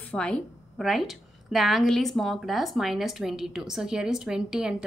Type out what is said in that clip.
5, right? The angle is marked as minus 22. So here is 20 and